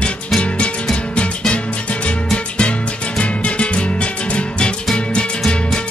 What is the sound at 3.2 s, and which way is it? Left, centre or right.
Music, left.